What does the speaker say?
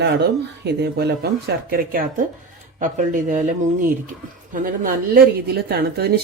എല്ലായിടവും ഇതേപോലെ അപ്പം ശർക്കരയ്ക്കകത്ത് കപ്പലണ്ടി ഇതേപോലെ മുങ്ങിയിരിക്കും. എന്നിട്ട് നല്ല രീതിയിൽ തണുത്തതിന്.